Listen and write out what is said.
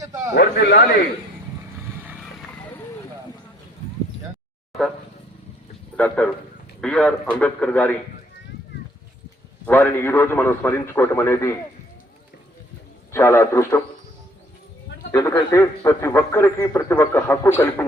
వర్ధిల్లాలి. Doctor BR Ambedkar గారి వారిని ఈ రోజు మనం స్మరించుకోవటం అనేది చాలా అదృష్టం. ఎందుకంటే ప్రతి ఒక్కరికి ప్రతి ఒక్క హక్కు కల్పించారు.